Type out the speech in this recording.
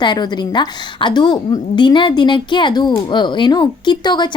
ಇರೋದ್ರಿಂದ ಅದು ದಿನ ದಿನಕ್ಕೆ ಅದು ಏನು ಕಿತ್ತೋಗೋ.